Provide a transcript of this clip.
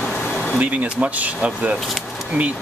Leaving as much of the meat